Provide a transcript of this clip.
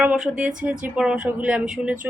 পরামর্শ দিয়েছে, যে পরামর্শগুলি আমি শুনে।